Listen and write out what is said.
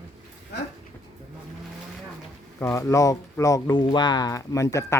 ก็ลอกดูว่ามันจะตัด